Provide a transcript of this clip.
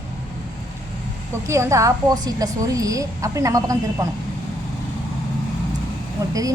கொக்கியை வந்து ஆப்போசிட்டில் சொருகி அப்படி நம்ம பக்கம் திருப்பணும். உங்களுக்கு தெரியும்.